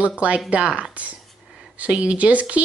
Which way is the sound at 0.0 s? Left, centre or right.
Right.